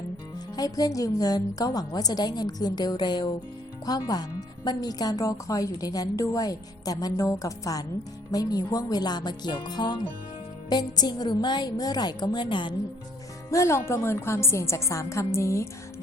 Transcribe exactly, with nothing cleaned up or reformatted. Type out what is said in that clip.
ให้เพื่อนยืมเงินก็หวังว่าจะได้เงินคืนเร็วๆ ความหวังมันมีการรอคอยอยู่ในนั้นด้วย แต่มโนกับฝันไม่มีห้วงเวลามาเกี่ยวข้อง เป็นจริงหรือไม่เมื่อไหร่ก็เมื่อนั้น เมื่อลองประเมินความเสี่ยงจากสามคำนี้